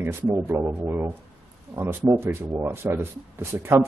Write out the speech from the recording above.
A small blob of oil on a small piece of wire, so the circumference.